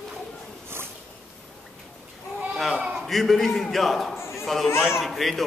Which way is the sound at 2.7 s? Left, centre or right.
Centre.